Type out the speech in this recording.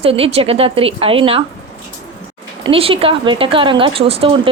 జగదాత్రి. అయినా నిషిక వెటకారంగా చూస్తూ ఉంటుంది.